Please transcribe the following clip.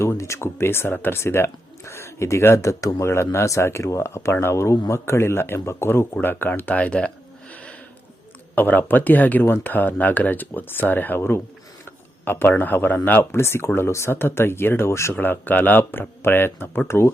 ನಿಜಕ್ಕೂ ಬೇಸರ ತರಿಸಿದೆ. ಇದೀಗ ದತ್ತು ಮಗಳನ್ನ ಸಾಕಿರುವ ಅಪರ್ಣ ಅವರು ಮಕ್ಕಳಿಲ್ಲ ಎಂಬ ಕೊರಗು ಕೂಡ ಕಾಣ್ತಾ ಇದೆ. ಅವರ ಪತಿಯಾಗಿರುವಂತಹ ನಾಗರಾಜ್ ವತ್ಸಾರೆ ಅವರು ಅಪರ್ಣ ಅವರನ್ನ ಉಳಿಸಿಕೊಳ್ಳಲು ಸತತ 2 ವರ್ಷಗಳ ಕಾಲ ಪ್ರಯತ್ನ ಪಟ್ಟರು.